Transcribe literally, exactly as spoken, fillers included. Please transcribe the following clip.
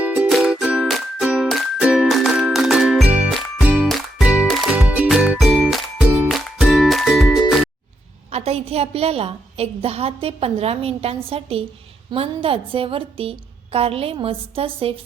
आता इथे आपल्याला एक दहा ते पंधरा मिनिटांसाठी मंद आचेवरती कारले मस्त असे.